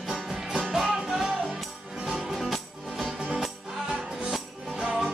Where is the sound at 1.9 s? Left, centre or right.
Centre.